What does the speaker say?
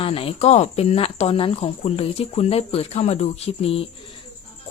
ไหนก็เป็นณตอนนั้นของคุณเลยที่คุณได้เปิดเข้ามาดูคลิปนี้